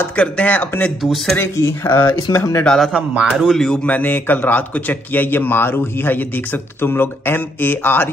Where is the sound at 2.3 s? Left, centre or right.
Left.